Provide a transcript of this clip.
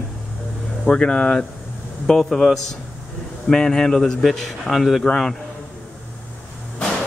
We're gonna, both of us, manhandle this bitch onto the ground.